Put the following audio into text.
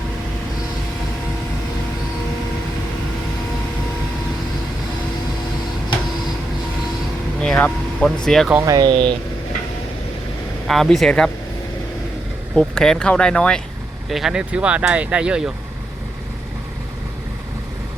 นี่ครับผลเสียของไอ อาร์มพิเศษครับ หุบแขนเข้าได้น้อย แต่คันนี้ถือว่าได้เยอะอยู่